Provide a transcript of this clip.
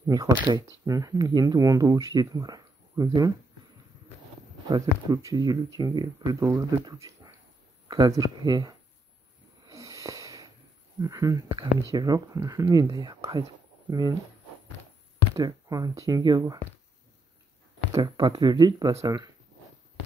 Не хватает дейді. Енді 10 доллар жететін бар. Көрдіңіздер ме? Қазір 450 теңге, 1 долларды 400 қазіргі, иә. Комиссия жоқ. Енді, иә, қайтып мен, так, маған теңге ғой. Так, подтвердить басамын.